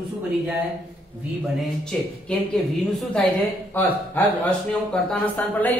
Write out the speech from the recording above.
શું બની જાય? વી બને છે. કેમ કે વી નું શું થાય છે? અસ. હવે અસ ને હું કર્તાના સ્થાન પર લઈ.